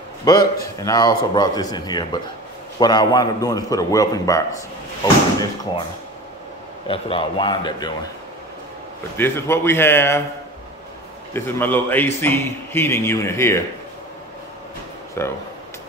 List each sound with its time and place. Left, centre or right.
0.2 s a man's voice: centre
6.9 s speech: left
9.1 s a man's voice: centre
11.3 s a man's voice: centre
15.2 s a man's voice: centre